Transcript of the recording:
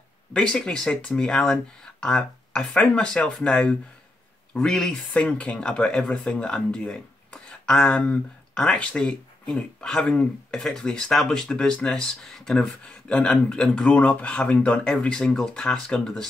Basically said to me, Alan, I found myself now really thinking about everything that I'm doing. And actually, having effectively established the business, kind of, and grown up, having done every single task under the